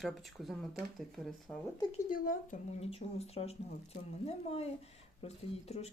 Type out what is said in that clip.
Тряпочку замотав та й переслав. От такі діла, тому нічого страшного в цьому немає. Просто їй трошки.